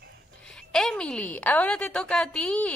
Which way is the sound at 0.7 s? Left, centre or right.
Centre.